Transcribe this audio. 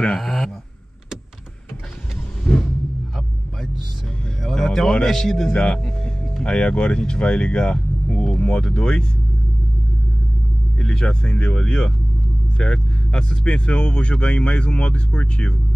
Tranca. Rapaz do céu, ela dá até uma mexida assim. Dá. Aí agora a gente vai ligar o modo 2. Ele já acendeu ali, ó, certo? A suspensão eu vou jogar em mais um modo esportivo.